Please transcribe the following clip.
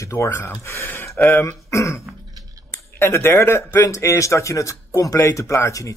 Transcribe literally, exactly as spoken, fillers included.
Doorgaan. Um, en de derde punt is dat je het complete plaatje niet